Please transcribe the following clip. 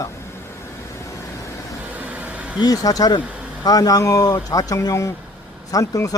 이 사찰은 한양호 좌청룡 산등성.